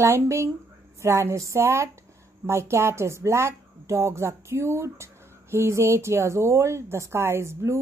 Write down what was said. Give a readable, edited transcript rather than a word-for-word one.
Climbing, Fran is sad, my cat is black, dogs are cute, he is 8 years old, the sky is blue.